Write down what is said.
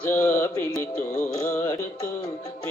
జాబిలితో ఆడుతూ.